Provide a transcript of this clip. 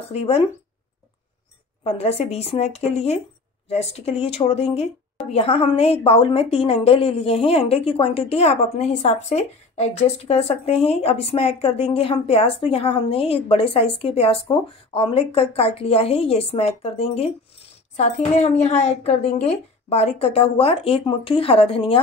तकरीबन 15 से 20 मिनट के लिए रेस्ट के लिए छोड़ देंगे। अब यहाँ हमने एक बाउल में 3 अंडे ले लिए हैं। अंडे की क्वांटिटी आप अपने हिसाब से एडजस्ट कर सकते हैं। अब इसमें ऐड कर देंगे हम प्याज। तो यहाँ हमने एक बड़े साइज़ के प्याज को ऑमलेट कर काट लिया है, ये इसमें ऐड कर देंगे। साथ ही में हम यहाँ ऐड कर देंगे बारीक कटा हुआ एक मुट्ठी हरा धनिया।